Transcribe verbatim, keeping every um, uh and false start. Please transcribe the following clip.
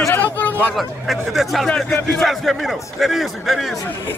That Childish Gambino. That is you. That is you.